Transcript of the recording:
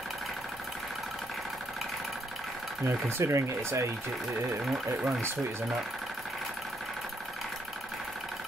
You know, considering its age, it runs sweet as a nut.